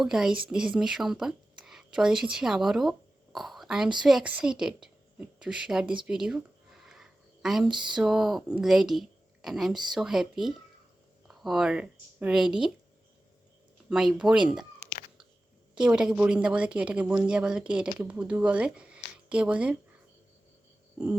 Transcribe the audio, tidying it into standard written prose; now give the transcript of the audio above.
Guys, this is me Shampa. চলে এসেছি আবারও। I am so excited to share this video. I am so glad and I am so happy for ready my borinda. কেউ এটাকে বরিন্দা বলে, কেউ এটাকে বন্দিয়া বলে, কে এটাকে বুদু বলে, কে বলে।